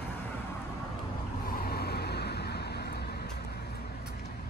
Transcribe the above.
(no speech)